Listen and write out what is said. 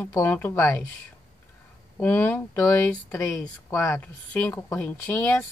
Um ponto baixo. 1, 2, 3, 4, 5 correntinhas.